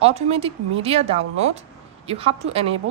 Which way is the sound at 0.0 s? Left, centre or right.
Centre.